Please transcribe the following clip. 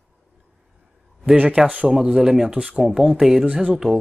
Veja que a soma dos elementos com ponteiros resultou